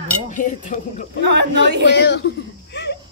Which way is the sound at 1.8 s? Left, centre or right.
Left.